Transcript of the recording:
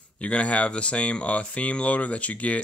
You're going to have the same theme loader that you get.